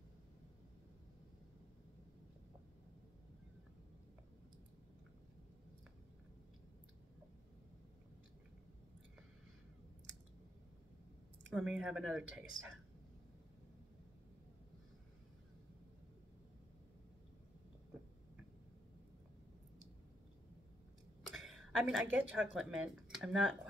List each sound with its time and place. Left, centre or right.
11.5 s speech: centre
21.3 s a woman's voice: centre